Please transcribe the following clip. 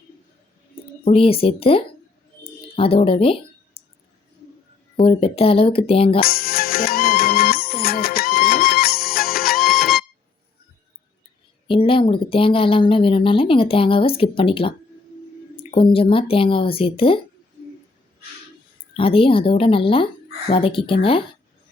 புளியை சேர்த்து அதோடவே ஒரு பெத்த அளவுக்கு தேங்காய் வேணும்னா தேங்காய் சேர்த்துக்கலாம். இல்லை உங்களுக்கு தேங்காய் இல்லாமல் வேணும்னாலும் நீங்கள் தேங்காவை ஸ்கிப் பண்ணிக்கலாம். கொஞ்சமாக தேங்காவை சேர்த்து அதையும் அதோடு நல்லா வதக்கிக்கங்க.